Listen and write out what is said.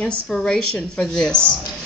Inspiration for this.